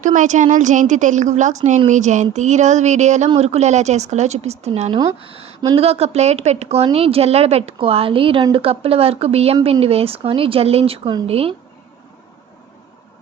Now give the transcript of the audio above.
To my channel Jayanthi Telugu vlogs. నేను మీ జయంతి. ఈరోజు వీడియోలో మురుకులు ఎలా చేసుకోవాలో చూపిస్తున్నాను. ముందుగా ఒక ప్లేట్ పెట్టుకొని జల్లెడ పెట్టుకోవాలి. 2 కప్పుల వరకు బియ్యం పిండి వేసుకొని జల్లించుకోండి.